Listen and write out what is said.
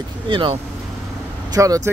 You know, try to take